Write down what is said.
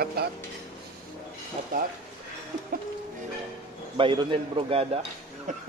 Attack. Attack. By Ronel Brogada.